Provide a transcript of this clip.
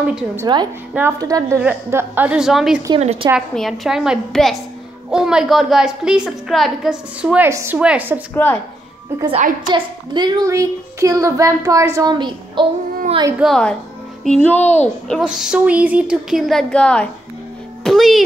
Tombs, right? Now after that, the other zombies came and attacked me. I'm trying my best. Oh my god, guys, please subscribe, because swear, subscribe. Because I just literally killed a vampire zombie. Oh my god. Yo, it was so easy to kill that guy. Please.